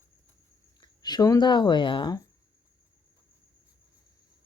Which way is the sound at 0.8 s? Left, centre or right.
Centre.